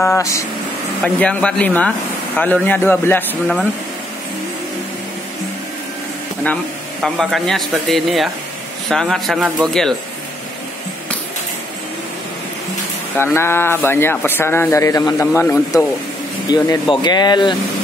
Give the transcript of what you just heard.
Panjang 45, alurnya 12 teman-teman. Tampakannya seperti ini ya. Sangat-sangat bogel. Karena banyak pesanan dari teman-teman untuk unit bogel.